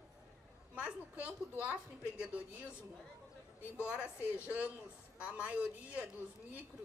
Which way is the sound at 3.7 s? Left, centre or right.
Left.